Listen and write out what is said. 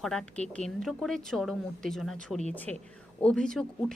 ভরাটকে কেন্দ্র করে চরম উত্তেজনা ছড়িয়েছে। অভিযোগ উঠে।